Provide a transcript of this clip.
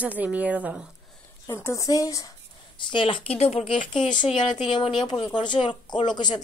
De mierda. Entonces, se las quito porque es que eso ya le tenía manía, porque con eso es con lo que se